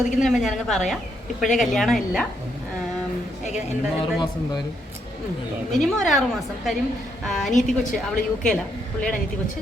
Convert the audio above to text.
ചോദിക്കുന്നതിന് മുമ്പ് ഞാനങ്ങ് പറയാം, ഇപ്പോഴേ കല്യാണം ഇല്ല. 6 മാസം എന്തായാലും. മിനിമം ഒരു 6 മാസം. കാര്യം അനിയത്തി കൊച്ച് അവൾ UK-യിലാണ്, പുള്ളിയുടെ അനിയത്തി കൊച്ച്.